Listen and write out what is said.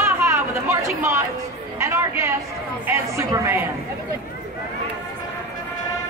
High with the Marching Motts and our guest and Superman.